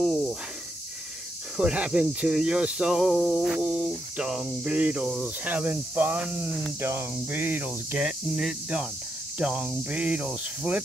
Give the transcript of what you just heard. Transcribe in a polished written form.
What happened to your soul? Dung beetles having fun. Dung beetles getting it done. Dung beetles flip.